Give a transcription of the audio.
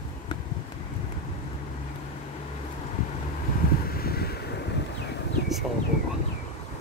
Слава Богу.